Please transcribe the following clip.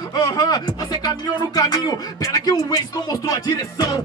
Aham, você caminhou no caminho, pena que o Waze não mostrou a direção.